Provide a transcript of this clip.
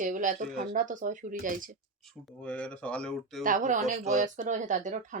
এগুলো এত ঠান্ডা তো সবাই ছুটি চাইছে। ছুট হয়ে গেলে সকালে উঠতে তারপরে অনেক বয়স্ক রয়েছে, তাদেরও ঠান্ডা।